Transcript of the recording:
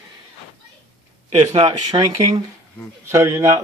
It's not shrinking, so you're not